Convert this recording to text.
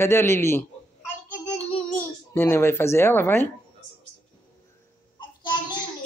Cadê a Lili? Cadê a Lili? Neném vai fazer ela, vai? Aqui é a Lili.